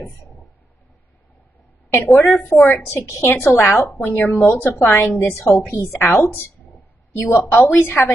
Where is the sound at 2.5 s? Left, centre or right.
Left.